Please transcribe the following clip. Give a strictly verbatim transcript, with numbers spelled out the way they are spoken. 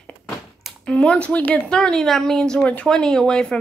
And once we get thirty, that means we're twenty away from